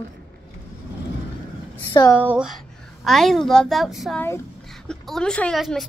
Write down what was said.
So I love outside. Let me show you guys my